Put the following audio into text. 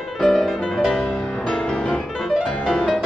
(no speech)